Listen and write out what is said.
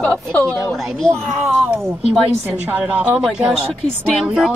If you know what I mean. Wow. He winked and trotted off. Oh my gosh, look, he's standing for a